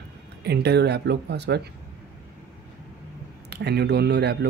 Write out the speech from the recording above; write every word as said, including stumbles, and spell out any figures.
Enter your app lock password, and you don't know your app lock.